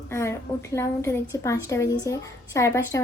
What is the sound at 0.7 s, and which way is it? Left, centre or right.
A woman's voice, centre.